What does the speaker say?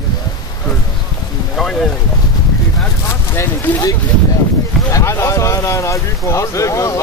Nej, nej, nej, nej, nej, vi er på hold.